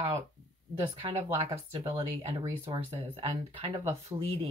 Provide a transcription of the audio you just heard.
This kind of lack of stability and resources and kind of a fleeting.